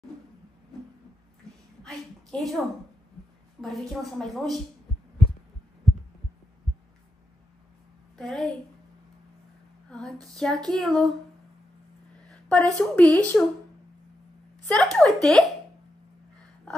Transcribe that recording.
Ai, ei, João. Bora ver quem lança mais longe? Pera aí. Ah, que é aquilo? Parece um bicho. Será que é um ET?